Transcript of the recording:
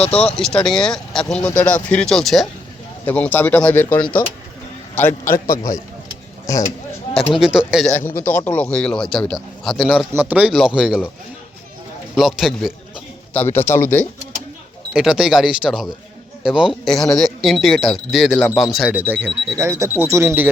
তো স্টার্টিংয়ে এখন কিন্তু এটা ফ্রি চলছে এবং চাবিটা ভাই বের করেন তো, আরেক আরেক পাক ভাই। হ্যাঁ, এখন কিন্তু এই যে এখন কিন্তু অটো লক হয়ে গেল ভাই, চাবিটা হাতে নেওয়ার মাত্রই লক হয়ে গেল, লক থাকবে। চাবিটা চালু দেই, এটাতেই গাড়ি স্টার্ট হবে। এবং এখানে যে ইন্ডিকেটার দিয়ে দিলাম বাম সাইডে, দেখেন এই গাড়িতে প্রচুর ইন্ডিকেটার।